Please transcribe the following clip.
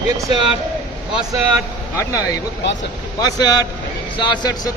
61, 62, 8 नाही बघ, 65, 65, 66.